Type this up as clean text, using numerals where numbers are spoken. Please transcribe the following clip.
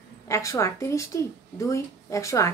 138টি, 2 100।